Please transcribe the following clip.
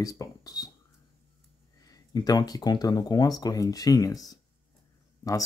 Pontos. Então, aqui contando com as correntinhas, nós